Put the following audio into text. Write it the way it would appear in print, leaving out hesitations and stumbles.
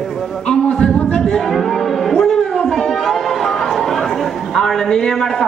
ಅಮಾವಾಸ್ಯೆಗೆ ಒಂದ್ಸತಿ, ಹುಣ್ಣಿಮೆಗೆ ಒಂದ್ಸತಿ. ಅವಳ ನೀನೇ ಮಾಡ್ಕೊ.